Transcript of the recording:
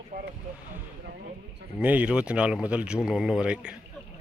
மே 24 முதல் ஜூன் 1 வரை.